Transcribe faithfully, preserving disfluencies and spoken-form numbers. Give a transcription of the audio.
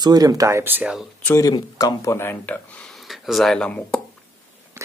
ژوٗرِم ٹایپ سیل، ژوٗرِم کمپوننٹ زایلمُک۔